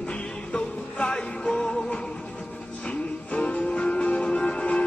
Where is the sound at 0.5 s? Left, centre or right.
Left.